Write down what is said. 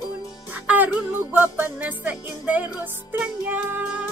Aron mo gwapa na sa Inday Rostranya.